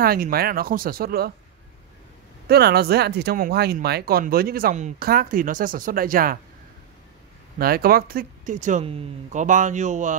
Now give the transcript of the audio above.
2.000 máy là nó không sản xuất nữa. Tức là nó giới hạn chỉ trong vòng 2.000 máy, còn với những cái dòng khác thì nó sẽ sản xuất đại trà. Đấy, các bác thích thị trường có bao nhiêu.